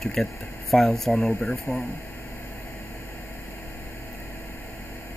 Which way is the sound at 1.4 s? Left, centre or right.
Left.